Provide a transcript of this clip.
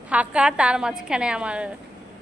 ফাঁকা, তার মাঝখানে আমার।